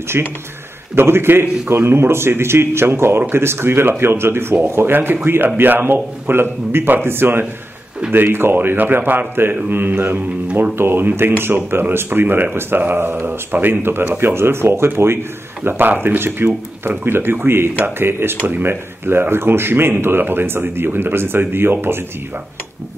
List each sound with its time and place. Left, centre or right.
0.1 s a man's voice: right
4.9 s a man's voice: right
16.0 s speech: right